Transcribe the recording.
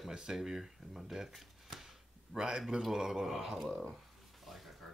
My savior in my deck. Right, blah, blah, blah, blah, hollow. I like that card.